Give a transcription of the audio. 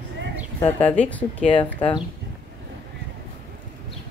Θα τα δείξω και αυτά.